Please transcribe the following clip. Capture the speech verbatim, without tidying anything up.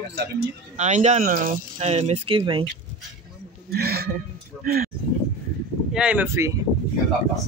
Ainda não. É, mês que vem. E aí, meu filho?